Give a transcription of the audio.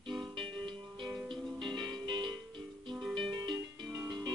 (no speech)